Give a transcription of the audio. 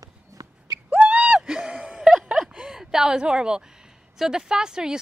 That was horrible. So the faster you